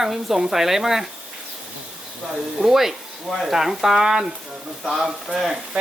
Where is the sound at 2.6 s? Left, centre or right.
Centre.